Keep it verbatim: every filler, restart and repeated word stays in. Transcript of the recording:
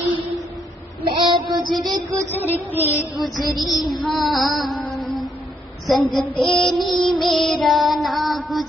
मैं गुजर गुजर के गुजरी हाँ, संग ते नी मेरा ना।